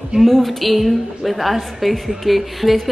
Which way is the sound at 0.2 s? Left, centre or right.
Centre.